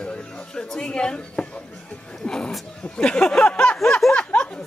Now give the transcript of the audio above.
Igen.